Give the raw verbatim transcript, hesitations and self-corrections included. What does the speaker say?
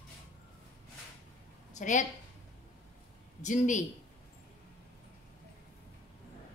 차렷, 준비.